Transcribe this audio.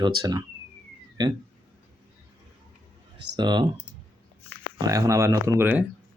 হচ্ছে না। ওকে, সো আমরা এখন আবার নতুন করে।